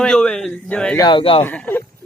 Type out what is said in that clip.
Joel. Ikaw, ikaw.